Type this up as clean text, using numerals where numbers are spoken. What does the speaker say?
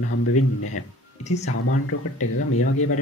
හම්බ වෙන්නේ නැහැ. ඉතින් සාමාන්‍ය රොකට් එකක මේ වගේ වැඩ.